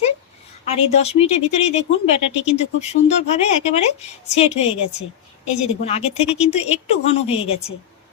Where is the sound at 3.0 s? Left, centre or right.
Left.